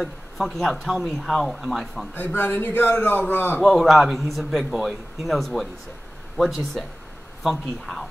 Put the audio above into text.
Like, funky how? Tell me, how am I funky? Hey, Brendan, you got it all wrong. Whoa, Robbie, he's a big boy. He knows what he said. What'd you say? Funky how?